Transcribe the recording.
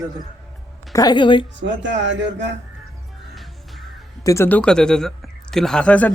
काय ग बाई? स्वतः आल्यावर का? तिचं दुखत आहे त्याचं, तिला हसायसाठी.